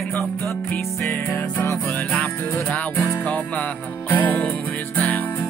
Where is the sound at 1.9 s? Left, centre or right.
Left.